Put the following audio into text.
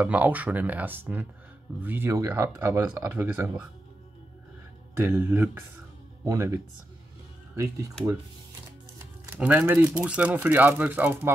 Haben wir auch schon im ersten Video gehabt, aber das Artwork ist einfach Deluxe. Ohne Witz. Richtig cool. Und wenn wir die Booster nur für die Artworks aufmachen,